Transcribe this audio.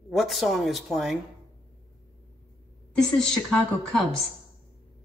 What song is playing? This is Chicago Cubs.